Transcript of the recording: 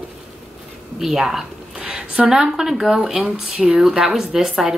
Yeah. So now I'm gonna go into, that was this side.